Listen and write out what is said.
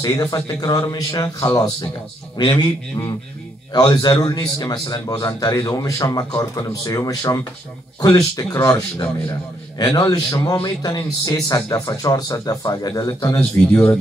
سه دفعه تکرار می‌شه، خلاص دیگه. یعنی حال ضرور نیست که مثلا باز انتره دومش هم کار کنم، سیومش هم، کلش تکرار شده می‌ره. اینال شما می‌تونین 300 دفعه، 400 دفعه اگه دلتان از ویدیو رو.